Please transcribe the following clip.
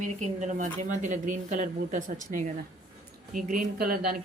మీదకి ఇందులో మధ్య మధ్యలో గ్రీన్ కలర్ బూటాస్ వచ్చినాయి కదా, ఈ గ్రీన్ కలర్ దానికి.